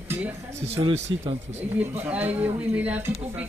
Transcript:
C'est sur le site, hein, de toute façon. Oui, mais il est un peu compliqué.